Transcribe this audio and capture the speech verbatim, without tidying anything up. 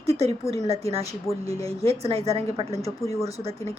कितीतरी पुरींला तिनं अशी बोललेली आहे. हेच नाही, जरांगे पाटलांच्या पुरीवर सुद्धा तिने.